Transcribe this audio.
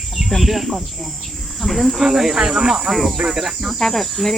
เตรียมเลือกก่อนก็ได้ ทำเรื่องคู่กันไปแล้วเหมาะก็ลงไปเนาะ ถ้าแบบไม่ได้